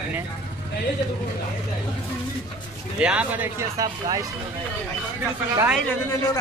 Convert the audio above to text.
यहाँ पर देखिए सब गाइस लोग हैं। गाइस इतने लोग।